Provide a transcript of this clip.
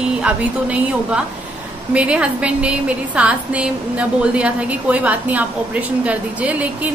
अभी तो नहीं होगा। मेरे हस्बैंड ने, मेरी सास ने बोल दिया था कि कोई बात नहीं, आप ऑपरेशन कर दीजिए, लेकिन।